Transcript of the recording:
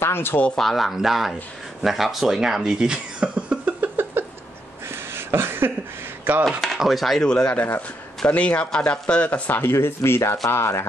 ตั้งโชว์ฝาหลังได้นะครับ สวยงามดีทีเดียว ก็เอาไปใช้ดูแล้วกันนะครับ ก็นี่ครับอะแดปเตอร์กับสาย USB Data นะ